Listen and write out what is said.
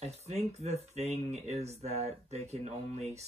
I think the thing is that they can only